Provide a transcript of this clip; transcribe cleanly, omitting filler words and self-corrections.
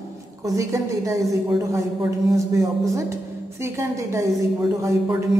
Cosecant theta is equal to hypotenuse by opposite. Secant theta is equal to hypotenuse.